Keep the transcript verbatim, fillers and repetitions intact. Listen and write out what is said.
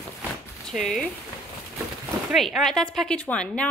two, three. All right, that's package one. Now